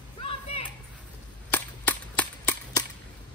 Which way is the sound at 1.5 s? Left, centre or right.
Centre.